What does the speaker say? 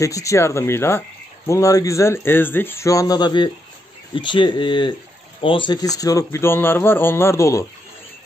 Çekiç yardımıyla bunları güzel ezdik. Şu anda da bir iki 18 kiloluk bidonlar var. Onlar dolu.